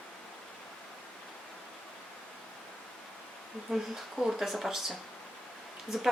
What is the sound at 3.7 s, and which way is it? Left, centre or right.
Speech, centre.